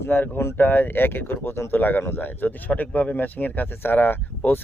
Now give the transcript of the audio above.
আপনার ঘন্টায় 1 একর পর্যন্ত লাগানো যায় যদি সঠিকভাবে মেশিনের কাছে চারা পৌঁছে।